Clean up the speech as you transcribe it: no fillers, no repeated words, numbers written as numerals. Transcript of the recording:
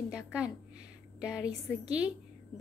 Tindakan dari segi.